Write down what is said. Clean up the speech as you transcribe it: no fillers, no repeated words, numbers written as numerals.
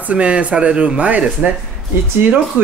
明される前ですね、16